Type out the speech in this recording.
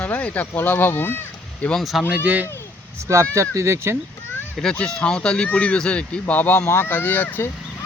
এটা কলা ভবন এবং সামনে যে স্কাল্পচারটি দেখছেন এটা হচ্ছে সাঁওতালি পরিবেশের একটি বাবা মা কাজে যাচ্ছে।